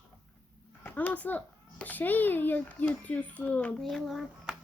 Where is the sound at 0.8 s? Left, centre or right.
Left.